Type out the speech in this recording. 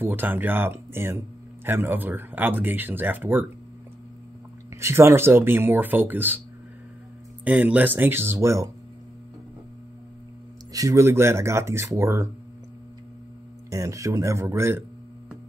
Full-time job and having other obligations after work. She found herself being more focused and less anxious as well. She's really glad I got these for her, and she'll never regret it.